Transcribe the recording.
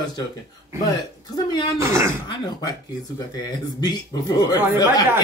I was joking. But, because I mean, I know white kids who got their ass beat before. Oh, yeah,